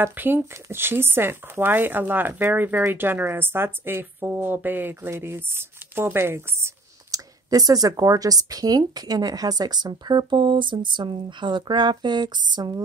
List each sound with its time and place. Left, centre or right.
0.0 s speech: right
7.1 s speech: right